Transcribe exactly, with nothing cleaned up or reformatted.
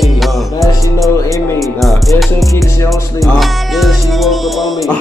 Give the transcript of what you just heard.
Uh. Now she know in me. Uh. Yeah, she don't keep the shit on sleep. Uh. Yeah, she woke up on me.